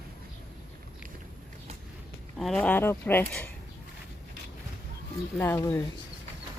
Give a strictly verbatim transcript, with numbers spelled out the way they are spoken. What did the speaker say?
Araw-araw fresh. Ang flowers.